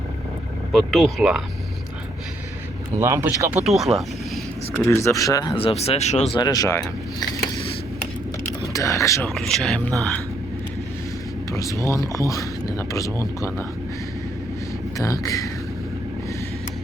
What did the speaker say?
Потухла. Лампочка потухла. Скоріш за все, що заряджаємо. Так, що включаємо на прозвонку. Не на прозвонку, а на. Так.